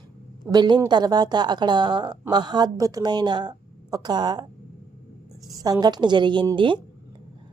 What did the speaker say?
వెళ్ళిన తర్వాత అక్కడ మహాద్భుతమైన ఒక సంఘటన జరిగింది.